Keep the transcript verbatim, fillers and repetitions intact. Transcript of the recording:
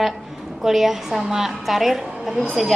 Kuliah sama karir tapi bisa jalan.